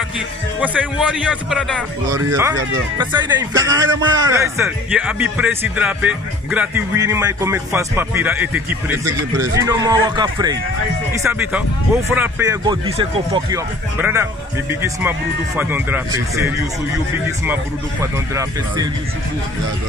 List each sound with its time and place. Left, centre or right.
0.6 s a man's voice: centre
3.8 s a man's voice: right
4.3 s a man's voice: centre